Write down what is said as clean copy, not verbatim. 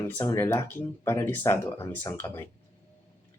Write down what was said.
Isang lalaking paralisado ang isang kamay.